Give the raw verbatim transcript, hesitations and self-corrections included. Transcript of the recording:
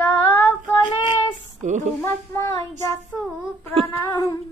College, তোমাক মই যাচো প্ৰণাম।